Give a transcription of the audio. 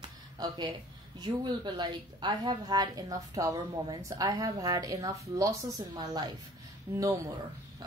Okay, you will be like, I have had enough tower moments. I have had enough losses in my life. No more.